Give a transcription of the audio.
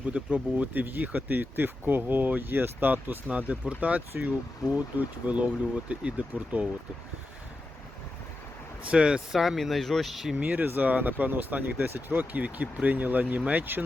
Буде пробувати в'їхати, і тих, в кого є статус на депортацію, будуть виловлювати і депортовувати. Це самі найжорстчі міри за, напевно, останніх 10 років, які прийняла Німеччина.